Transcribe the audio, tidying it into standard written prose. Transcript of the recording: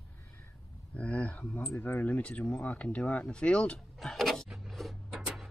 I might be very limited on what I can do out in the field.